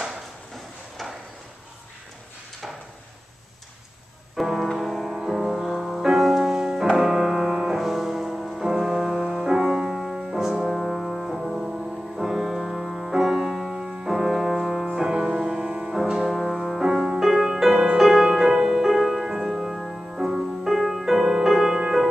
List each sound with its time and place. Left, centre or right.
4.4 s music: centre